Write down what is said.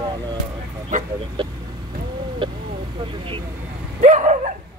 On unconscious target.